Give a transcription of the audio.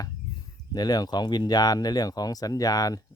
ในเรื่องของวิญญาณในเรื่องของสัญญา